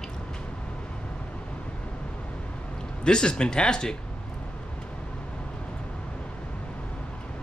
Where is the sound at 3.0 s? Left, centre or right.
Left.